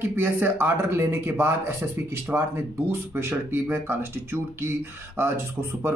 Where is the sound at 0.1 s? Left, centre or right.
Right.